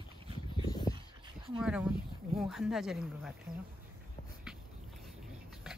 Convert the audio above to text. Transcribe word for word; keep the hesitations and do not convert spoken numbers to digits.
평화로운 오후 한나절인 것 같아요.